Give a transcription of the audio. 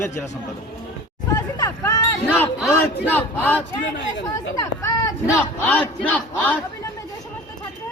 জেলা সম্পাদক। জিন্দাবাদ। জিন্দাবাদ, জিন্দাবাদ। জিন্দাবাদ। জিন্দাবাদ, জিন্দাবাদ। অবিলম্বে যে সমস্ত ছাত্র।